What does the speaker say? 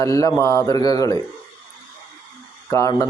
നല്ല മാതൃകകൾ കാണണം.